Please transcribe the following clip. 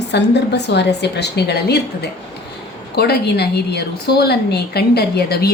ಸಂದರ್ಭ ಸ್ವಾರಸ್ಯ ಪ್ರಶ್ನೆಗಳಲ್ಲಿ ಇರ್ತದೆ. ಕೊಡಗಿನ ಹಿರಿಯರು ಸೋಲನ್ನೇ ಕಂಡರ್ಯದ.